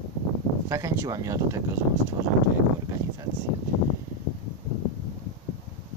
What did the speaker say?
Zachęciła mnie do tego, żebym stworzył to jako organizację.